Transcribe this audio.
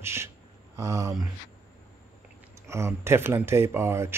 Teflon tape or